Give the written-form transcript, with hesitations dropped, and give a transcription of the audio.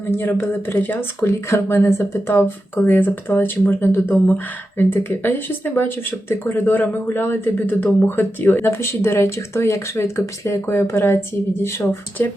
Мені робили перев'язку, лікар мене запитав, коли я запитала, чи можна додому. Він такий: "А я щось не бачив, щоб ти коридорами гуляла і тобі додому хотіла". Напишіть, до речі, хто як швидко після якої операції відійшов. Ще.